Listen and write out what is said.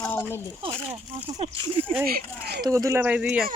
এই তোকে দুলাভাই দিয়া।